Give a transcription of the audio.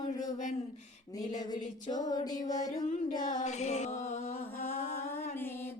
മുഴുവൻ നിലവിളിച്ചോടി വരും രാവേ.